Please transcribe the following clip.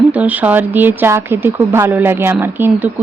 তো সর দিয়ে চা খেতে খুব ভালো লাগে আমার, কিন্তু।